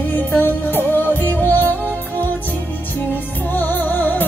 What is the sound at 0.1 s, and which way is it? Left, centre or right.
Music, left.